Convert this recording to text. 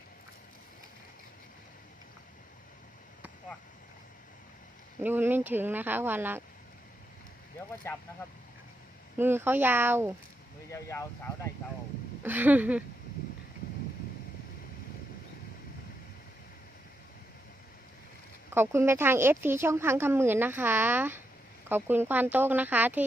โยนไม่ถึงนะคะควานรัก เดี๋ยวก็จับนะครับ มือเขายาว มือยาวๆสาวได้สาวเอา ขอบคุณไปทาง FC ช่องพังคำหมื่นนะคะ ขอบคุณควานโต้งนะคะที่